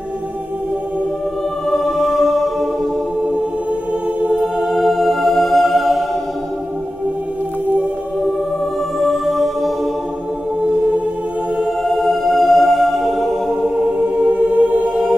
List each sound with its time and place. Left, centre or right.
1.7 s music: centre
4.4 s music: centre
9.0 s music: centre
12.0 s music: centre
14.0 s music: right